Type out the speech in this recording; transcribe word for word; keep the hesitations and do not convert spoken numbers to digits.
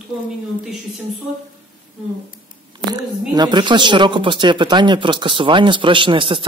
Мінімум тисяча сімсот, ну, Наприклад, щороку постає питання про скасування спрощеної системи.